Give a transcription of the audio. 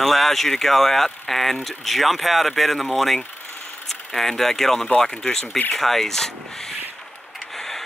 Allows you to go out and jump out of bed in the morning and get on the bike and do some big Ks.